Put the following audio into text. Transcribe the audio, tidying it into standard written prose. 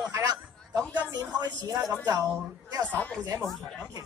係啦，咁今年開始啦，咁就呢個守護者夢場咁其。